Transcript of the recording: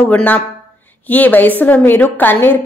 ఉన్నాం. ఈ వయసులో మీరు కన్నీరు.